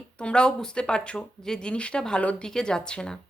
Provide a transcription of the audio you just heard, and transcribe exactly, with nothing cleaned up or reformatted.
তোমরাও বুঝতে পারছো যে জিনিসটা ভালোর দিকে যাচ্ছে না।